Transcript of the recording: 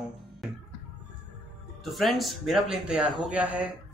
तो फ्रेंड्स, मेरा प्लेन तैयार हो गया है।